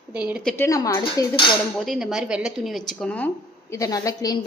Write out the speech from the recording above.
இதை எடுத்துட்டு நம்ம அடுத்த இது போடும்போது இந்த மாதிரி வெள்ளை துணி வச்சுக்கணும். இதை நல்லா க்ளீன்.